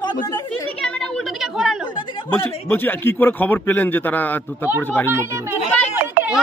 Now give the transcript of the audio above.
CC camera উল্টো দিকে ঘোরানো। বলছি কি করে খবর পেলেন যে তারা আত্মহত্যা করেছে বাড়ির মধ্যে? মোবাইল।